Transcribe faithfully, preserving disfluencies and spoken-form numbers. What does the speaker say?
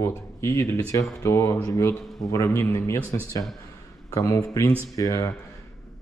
Вот. И для тех, кто живет в равнинной местности, кому, в принципе,